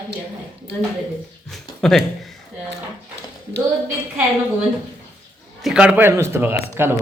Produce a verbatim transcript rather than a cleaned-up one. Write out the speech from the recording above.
आपल्या आहे गणगणित. होय. दूध बीत खायला नको म्हण. ती काढ पाहिजे नुसतं बघा असं काल.